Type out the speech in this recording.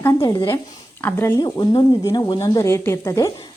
ಯಾಕಂತ ಹೇಳಿದರೆ ಅದರಲ್ಲಿ ಒಂದೊಂದು ದಿನ ಒಂದೊಂದು ರೇಟ್ ಇರ್ತದೆ.